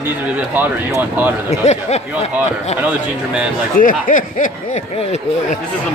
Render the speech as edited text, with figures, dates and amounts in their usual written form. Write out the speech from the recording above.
Needs to be a bit hotter. You want hotter though, don't you? You want hotter. I know the ginger man likes hot. This is the